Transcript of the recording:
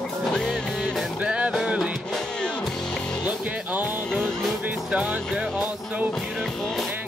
Living in Beverly Hills. Look at all those movie stars, they're all so beautiful and